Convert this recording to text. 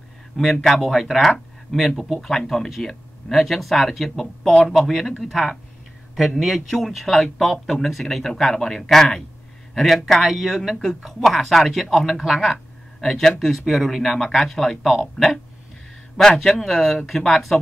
មានកាបូហៃត្រាត មានពពួកខ្លាញ់ធម្មជាតិណា។ អញ្ចឹងសារជាតិបំប៉នរបស់វាហ្នឹងគឺថាធានាជូនឆ្លើយតបទៅនឹងសេចក្តីត្រូវការរបស់រាងកាយ។ រាងកាយយើងហ្នឹងគឺខ្វះសារជាតិអស់ហ្នឹងខ្លាំងអញ្ចឹងគឺ Spirulina maca ឆ្លើយតបណា។ បាទ អញ្ចឹងខ្ញុំបាទសូម